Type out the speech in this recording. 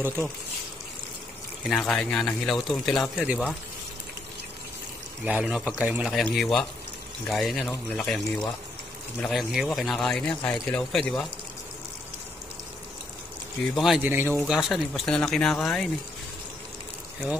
To. Kinakain nga ng hilaw to, ang tilapia, di ba? Lalo na pagka yung malaki ang hiwa. Gaya niya, no? Malaki ang hiwa. Pag malaki ang hiwa, kinakain niya kahit hilaw pa, di ba? Yung iba nga, hindi na inuugasan eh. Basta na lang kinakain eh. Ewan.